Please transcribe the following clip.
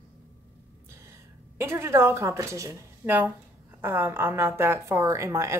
Enter the doll competition. No, I'm not that far in my